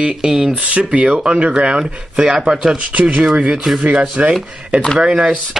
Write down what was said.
Incipio Underground for the iPod Touch 2G review to do for you guys today. It's a very nice